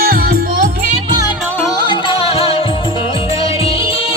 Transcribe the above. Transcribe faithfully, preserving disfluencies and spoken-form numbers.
પોખે બનોતા. ગોસરીએ.